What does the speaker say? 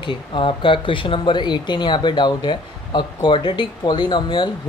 Okay, आपका question number 18 यहाँ पे डाउट है। A quadratic polynomial.